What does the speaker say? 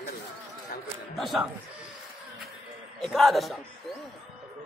10, 11.